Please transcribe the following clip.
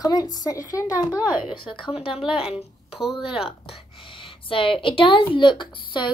Comment section down below. So comment down below and pull it up. So it does look so